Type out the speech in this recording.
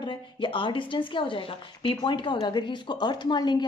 रहा है, या आर डिस्टेंस क्या हो जाएगा, पी पॉइंट क्या होगा, अगर ये इसको अर्थ मान लेंगे।